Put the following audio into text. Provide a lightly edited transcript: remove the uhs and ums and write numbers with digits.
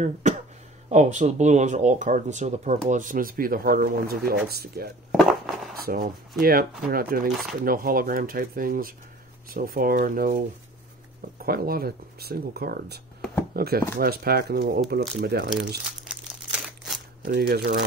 Oh, so the blue ones are alt cards, and so the purple ones must be the harder ones of the alts to get. So, yeah, they're not doing anything, no hologram type things so far, no, quite a lot of single cards. Okay, last pack, and then we'll open up the medallions. I know you guys are